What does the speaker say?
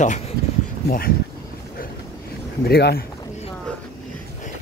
Bora. Obrigado.